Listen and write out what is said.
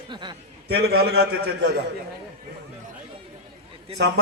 तेल घाल का त्याच्यात जादा.